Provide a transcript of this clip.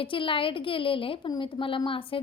याची लाईट गेलेली आहे, पण मी तुम्हाला मासे.